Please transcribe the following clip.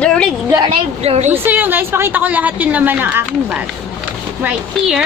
Gusto nyo guys, pakita ko lahat yung laman ng aking bag. Right here.